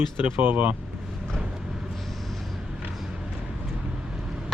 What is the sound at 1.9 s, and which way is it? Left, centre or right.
Vehicle, centre.